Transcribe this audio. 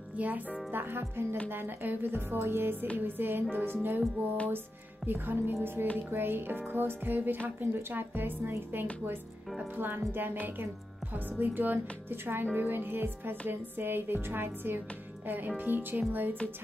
Yes, that happened, and then over the 4 years that he was in, there was no wars, the economy was really great. Of course, COVID happened, which I personally think was a plandemic and possibly done to try and ruin his presidency. They tried to impeach him loads of